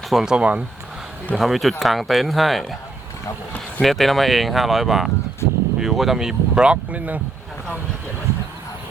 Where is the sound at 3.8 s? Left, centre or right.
Centre; by 7.2 s right.